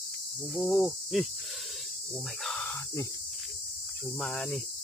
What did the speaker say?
អូនេះ Oh my God នេះជួយមកនេះ។